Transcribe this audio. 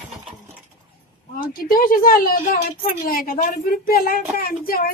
किती वर्ष झालं गावात थांबलाय का? दारू बिरू प्याला का? आम्ही जेवाय.